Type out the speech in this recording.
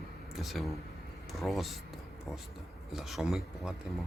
Це просто, просто. За що ми платимо?